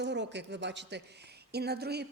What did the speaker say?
Року, як ви бачите. І на другий.